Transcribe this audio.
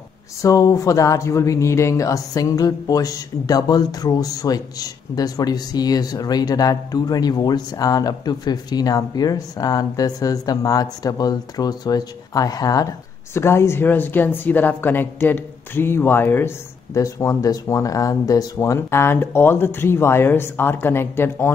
So for that you will be needing a single push double throw switch. This what you see is rated at 220 volts and up to 15 amperes, and this is the max double throw switch I had. So guys, here as you can see that I've connected three wires, this one, this one and this one, and all the three wires are connected on